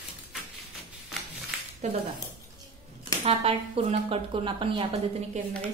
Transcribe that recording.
तर बघा, हा पार्ट पूर्ण कट करून आपण या पद्धतीने करणार आहे.